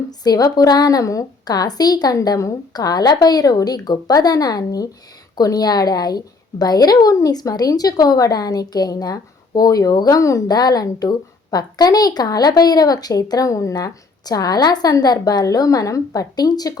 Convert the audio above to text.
శివపురాణము, కాశీఖండము కాలభైరవుడి గొప్పదనాన్ని కొనియాడాయి. భైరవుణ్ణి స్మరించుకోవడానికైనా ఓ యోగం ఉండాలంటూ పక్కనే కాలభైరవ క్షేత్రం ఉన్న చాలా సందర్భాల్లో మనం పట్టించుకో.